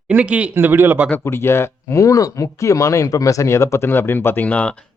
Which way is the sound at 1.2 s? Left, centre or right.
Left.